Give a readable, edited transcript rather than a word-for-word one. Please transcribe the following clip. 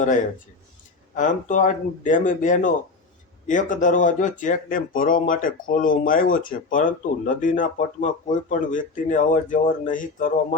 કરાયો છે. આમ તો આ ડેમે બેનો એક દરવાજો ચેક ડેમ ભરવા માટે ખોલવામાં આવ્યો છે, પરંતુ નદીના પટમાં કોઈ પણ વ્યક્તિને અવર જવર નહીં કરવા.